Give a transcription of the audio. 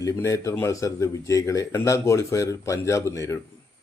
Eliminator മത്സരത്തിൽ വിജയികളെ രണ്ടാം ക്വാളിഫയറിൽ പഞ്ചാബ് നേരിടും.